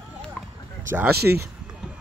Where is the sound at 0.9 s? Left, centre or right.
Right.